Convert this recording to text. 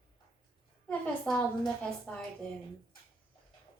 Nefes aldım, nefes verdim.